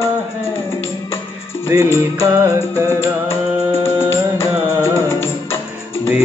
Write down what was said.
है दिल का तराना।